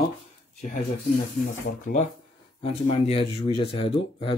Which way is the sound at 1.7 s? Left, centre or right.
Left.